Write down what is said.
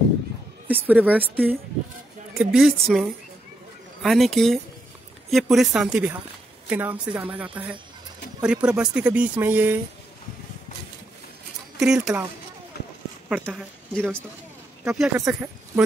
इस पूरे बस्ती के बीच में आने की ये पूरे शांति विहार के नाम से जाना जाता है। और ये पूरा बस्ती के बीच में ये त्रिल तालाब पड़ता है। जी दोस्तों, काफ़ी आकर्षक है।